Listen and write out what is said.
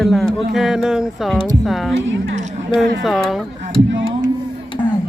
โอเคหนึ่งสองสาม หนึ่งสอง พี่น้องได้